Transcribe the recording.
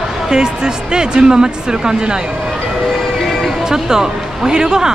提出して順番待ちする感じなんよ。ちょっとお昼ご飯。